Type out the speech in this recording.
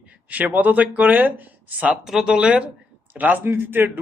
সে পদত্যাগ করে ছাত্রদলের রাজনীতিতে।